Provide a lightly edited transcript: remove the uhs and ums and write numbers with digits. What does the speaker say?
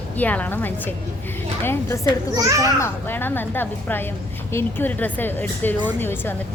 ഇയാളാണ് മനുഷ്യൻ. ഡ്രസ്സ് എടുത്ത് കൊടുക്കണമെന്നോ വേണമെന്നോ എന്താ അഭിപ്രായം? എനിക്കൊരു ഡ്രസ്സ് എടുത്ത് തരുമോ എന്ന് ചോദിച്ച് വന്നിട്ടുണ്ട്.